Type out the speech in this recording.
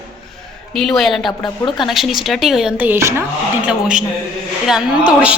నీళ్ళు పోయాలంటే అప్పుడప్పుడు కనెక్షన్ ఇచ్చేటట్టు ఇదంతా చేసిన, దీంట్లో పోసిన, ఇదంతా.